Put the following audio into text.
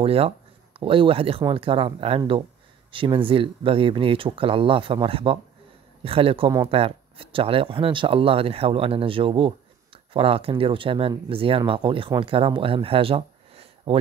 ليها. واي واحد اخوان الكرام عنده شي منزل باغي يبنيه يتوكل على الله فمرحبا، يخلي ال commentaire في التعليق وحنا ان شاء الله غادي نحاولوا اننا نجاوبوه. فراه كنديروا ثمن مزيان معقول اخوان الكرام، واهم حاجة.